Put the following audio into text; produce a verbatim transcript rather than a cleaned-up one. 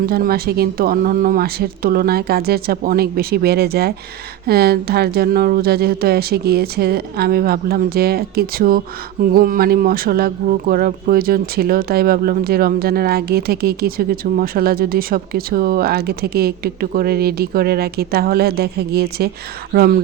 রমজান মাসে কিন্তু অন্য অন্য মাসের তুলনায় কাজের চাপ অনেক বেশি বেড়ে যায়। তার জন্য রোজা যেহেতু এসে গিয়েছে, আমি ভাবলাম যে কিছু মানে মশলা গুঁড়ো করার প্রয়োজন ছিল, তাই ভাবলাম যে রমজানের আগে থেকেই কিছু কিছু মশলা যদি সব কিছু আগে থেকে একটু একটু করে রেডি করে রাখি, তাহলে দেখা গিয়েছে রম।